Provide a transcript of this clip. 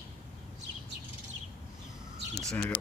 See, I got